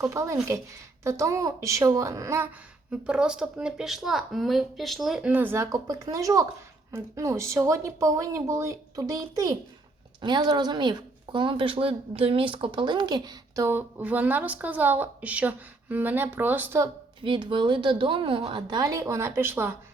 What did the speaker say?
Копалинки, та тому, що вона просто б не пішла. Ми пішли на закопи книжок. Ну, сьогодні повинні були туди йти. Я зрозумів, коли ми пішли до міст Копалинки, то вона розказала, що мене просто відвели додому, а далі вона пішла.